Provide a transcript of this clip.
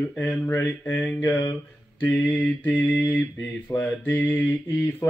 And ready and go. D, D, B flat, D, E flat.